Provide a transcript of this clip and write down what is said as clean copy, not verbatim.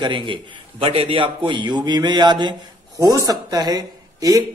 करेंगे। बट यदि आपको यूवी में याद है, हो सकता है एक।